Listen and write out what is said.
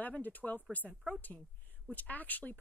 11 to 12% protein, which actually